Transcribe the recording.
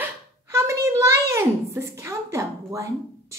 How many lions? Let's count them. 1,